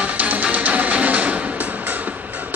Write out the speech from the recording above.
(no speech)